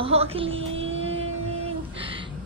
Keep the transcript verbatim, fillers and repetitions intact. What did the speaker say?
Hoʻokiling!